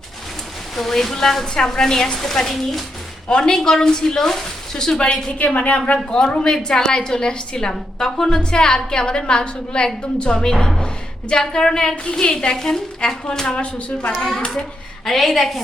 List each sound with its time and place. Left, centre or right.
0.8 s a woman's voice: centre
3.2 s a woman's voice: centre
4.9 s a woman's voice: left
14.1 s a woman's voice: centre